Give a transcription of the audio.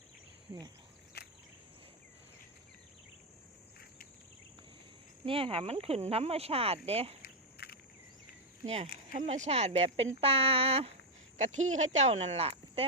เนี่ยค่ะ มันขึ้นธรรมชาติเด้ เนี่ย ธรรมชาติแบบเป็นป่ากะที่เขาเจ้านั่นล่ะ แต่